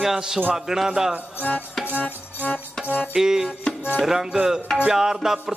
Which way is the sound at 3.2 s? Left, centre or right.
Centre.